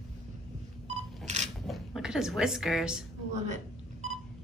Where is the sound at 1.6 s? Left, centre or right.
Centre.